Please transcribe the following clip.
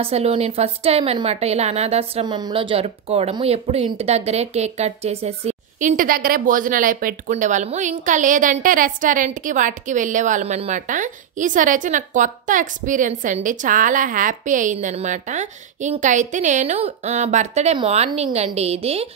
అసలు నేను first time అనమాట ఇలా అనాథాశ్రమంలో జరుపుకోవడము. ఎప్పుడు ఇంటి దగ్గరే కేక్ కట్ చేసేసి ఇంటి దగ్గరే భోజనాలు అవి పెట్టుకునే వాళ్ళము, ఇంకా లేదంటే రెస్టారెంట్కి వాటికి వెళ్ళే వాళ్ళం అనమాట. ఈసారి అయితే నాకు కొత్త ఎక్స్పీరియన్స్ అండి, చాలా హ్యాపీ అయిందనమాట. ఇంకైతే నేను బర్త్డే మార్నింగ్ అండి ఇది.